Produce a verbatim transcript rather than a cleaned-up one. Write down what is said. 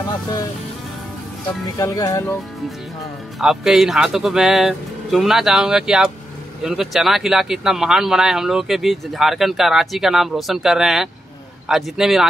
से सब निकल गए हैं लोग। जी। हाँ। आपके इन हाथों को मैं चूमना चाहूँगा कि आप उनको चना खिला के इतना महान बनाए, हम लोगों के बीच झारखंड का रांची का नाम रोशन कर रहे हैं। आज जितने भी।